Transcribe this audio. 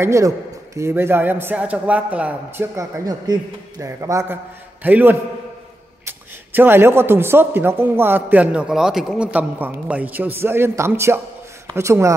Cánh nhà đục thì bây giờ em sẽ cho các bác làm chiếc cánh hợp kim để các bác thấy luôn. Chiếc này nếu có thùng xốp thì nó cũng tiền của nó thì cũng tầm khoảng 7,5 triệu đến 8 triệu. Nói chung là.